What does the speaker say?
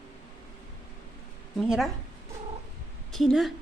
Mira? Kina?